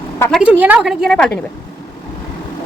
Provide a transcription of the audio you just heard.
পাতলা কিছু নিয়ে নাও, ওখানে গিয়ে না পাল্টে নেবে।